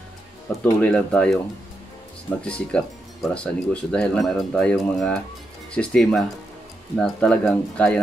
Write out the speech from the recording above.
Patuloy lang tayong magsisikap para sa negosyo dahil mayroon tayong mga sistema na talagang kaya.